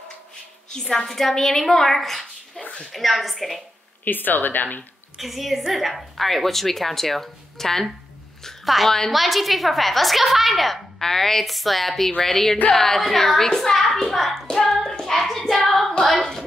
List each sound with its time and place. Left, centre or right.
0.7 s a woman's voice: centre
4.0 s speech: left
5.1 s a woman's voice: centre
8.6 s a woman's voice: centre
11.0 s a woman's voice: centre
11.4 s a woman's voice: centre
14.8 s hands: centre
15.1 s child singing: centre